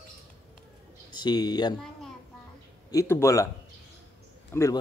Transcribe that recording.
Sian. Itu bola. Ambil bola.